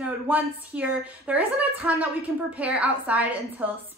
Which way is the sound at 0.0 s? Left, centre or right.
Centre.